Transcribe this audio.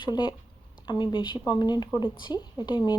আসলে আমি বেশি প্রমিনেন্ট করেছি, এটাই মেন।